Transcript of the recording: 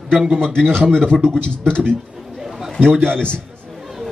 Gan gu mag gi nga xam ne dafa dugg ci dëkk bi ñëw jaale si.